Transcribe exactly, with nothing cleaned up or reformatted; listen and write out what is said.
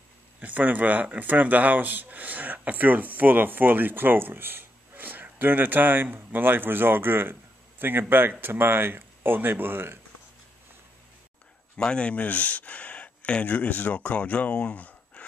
In front of, a, in front of the house, a field full of four-leaf clovers. During that time, my life was all good, thinking back to my old neighborhood. My name is Andrew Isidore Caldrone.